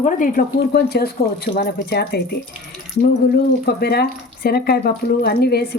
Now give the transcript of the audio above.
కూడా దీంట్లో కూరుకొని చేసుకోవచ్చు మనకు చేత అయితే. నువ్వులు, కొబ్బరి, శనక్కాయ పప్పులు అన్నీ వేసి.